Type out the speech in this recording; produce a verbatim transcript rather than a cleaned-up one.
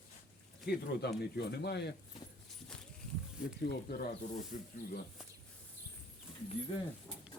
Хитро там нічого немає. Якщо оператор ось отсюда підійде.